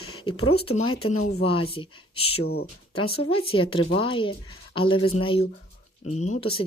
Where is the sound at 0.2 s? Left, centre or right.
Left.